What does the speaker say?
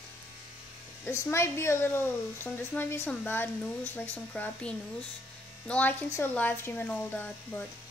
This might be some bad news, like some crappy news. No, I can still live stream and all that, but.